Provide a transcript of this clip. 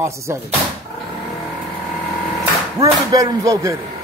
Process of it. Where are the bedrooms located?